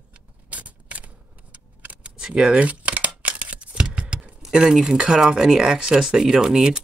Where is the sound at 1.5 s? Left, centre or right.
Right.